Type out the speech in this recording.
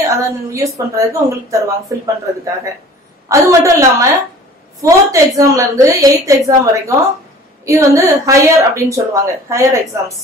அதை யூஸ் பண்றதுக்கு உங்களுக்கு தருவாங்க, ஃபில் பண்றதுக்காக. அது மட்டும் இல்லாம ஃபோர்த் எக்ஸாம்ல இருந்து எயித் எக்ஸாம் வரைக்கும் இது வந்து ஹையர் அப்படின்னு சொல்லுவாங்க, ஹையர் எக்ஸாம்ஸ்.